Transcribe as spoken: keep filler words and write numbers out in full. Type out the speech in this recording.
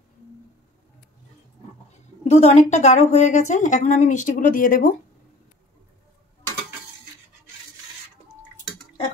দুধ অনেকটা গাঢ় হয়ে গেছে, এখন আমি মিষ্টিগুলো দিয়ে দেব।